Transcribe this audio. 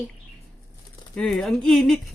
Eh, ang init.